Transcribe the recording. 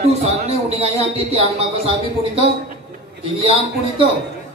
Sané uningayang titiang makasami punika, inggihan punika.